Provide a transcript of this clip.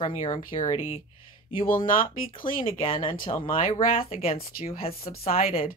From your impurity. You will not be clean again until my wrath against you has subsided.